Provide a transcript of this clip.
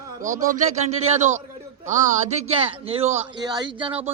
ಒಬ್ಬೊಬ್ನೇ ಕಂಡಿಡಿಯೋದು. ಅದಕ್ಕೆ ನೀವು ಈ 5 ಜನ.